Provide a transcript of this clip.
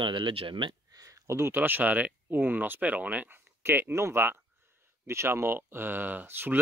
Delle gemme ho dovuto lasciare uno sperone che non va, diciamo, sul